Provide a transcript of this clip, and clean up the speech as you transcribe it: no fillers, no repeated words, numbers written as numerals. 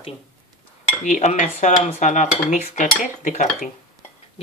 जी अब मैं सारा मसाला आपको मिक्स करके दिखाती हूँ।